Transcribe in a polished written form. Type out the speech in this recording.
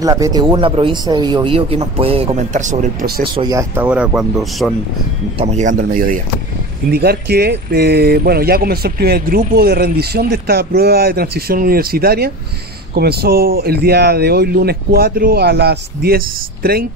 La PTU en la provincia de Biobío, ¿qué nos puede comentar sobre el proceso ya a esta hora cuando estamos llegando al mediodía? Indicar que bueno, ya comenzó el primer grupo de rendición de esta prueba de transición universitaria. Comenzó el día de hoy, lunes 4, a las 10:30.